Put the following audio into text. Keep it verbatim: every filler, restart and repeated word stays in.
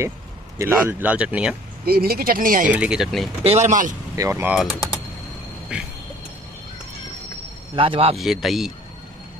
ये लाल लाल चटनी है, ये इमली की चटनी है, इमली की चटनी, पेवर माल, पेवर माल, लाजवाब। ये दही।